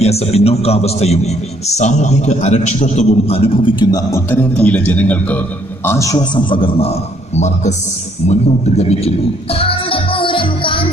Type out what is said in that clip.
വിദ്യാഭ്യാസ പിന്നോക്കാവസ്ഥയും സാമൂഹിക അരക്ഷിതത്വവും അനുഭവിക്കുന്ന ഉത്തരേന്ത്യയിലെ ജനങ്ങൾക്ക് ആശ്വാസം പകർന്ന മർക്കസ് മുന്നോട്ട് ഗമിക്കുന്നു. കാന്തപുരം.